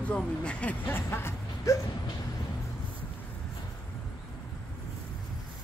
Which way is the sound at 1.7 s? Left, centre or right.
Left.